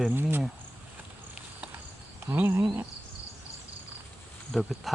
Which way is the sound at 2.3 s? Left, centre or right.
Right.